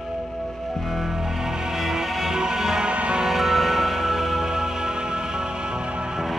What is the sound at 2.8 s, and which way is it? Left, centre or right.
Music, right.